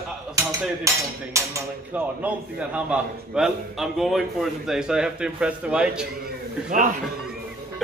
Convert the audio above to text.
Alltså han säger typ någonting, en man är klar, någonting där han bara: "Well, I'm going for it today, so I have to impress the Viking." Va?